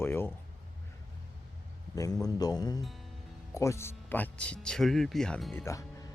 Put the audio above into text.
고요. 맥문동 꽃밭이 절비합니다.